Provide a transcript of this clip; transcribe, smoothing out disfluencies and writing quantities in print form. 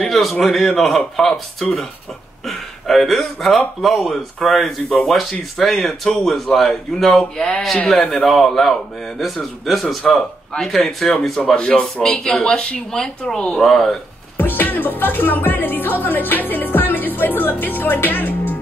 She just went in on her pops too, though. Hey, this her flow is crazy, but what she's saying too is like, you know, she letting it all out, man. This is her. Like, you can't tell me somebody else wrote this. Speaking what she went through. Right. We're shining, but fuck him, I'm grinding. These hoes on the charts and it's climbing. Just wait till a bitch going diamond.